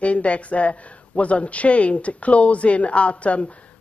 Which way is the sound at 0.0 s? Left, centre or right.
Left.